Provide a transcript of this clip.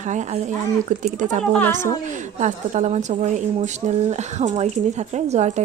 খাই। আৰু এয়া আমি গোটেইকেইটা যাব ওলাইছোঁ। লাষ্টত অলপমান চবৰে ইম'চনেল সময়খিনি থাকে যোৱাৰ।